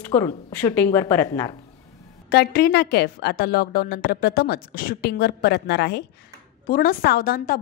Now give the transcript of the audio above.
करून शूटिंगवर परतणार. कॅटरीना कैफ आता लॉकडाऊननंतर प्रथमच शूटिंगवर परतणार आहे. पूर्ण सावधानता.